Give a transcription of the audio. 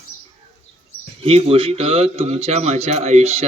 ही गोष्ट तुमच्या माझ्या आयुष्यात.